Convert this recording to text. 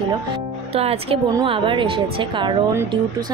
তো আজকে বনু আবার এসেছে, কারণ ডিউ টু